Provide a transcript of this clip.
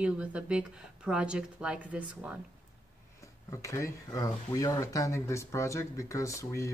With a big project like this one. Okay, we are attending this project because we